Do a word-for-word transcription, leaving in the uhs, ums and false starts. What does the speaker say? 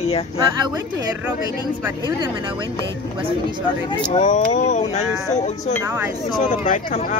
Yeah, yeah. Uh, I went to Herero weddings, but every time when I went there, it was finished already. Oh, now you saw, you saw, Now I you saw the bride come out.